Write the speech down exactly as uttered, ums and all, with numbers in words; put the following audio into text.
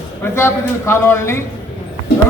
ప్రజాప్రతినిధులు కాని వాళ్ళని.